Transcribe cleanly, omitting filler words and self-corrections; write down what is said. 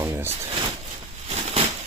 Jest.